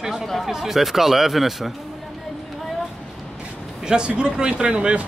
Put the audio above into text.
Isso aí fica leve, né? Já segura pra eu entrar aí no meio.